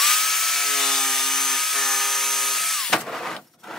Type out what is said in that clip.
(no speech)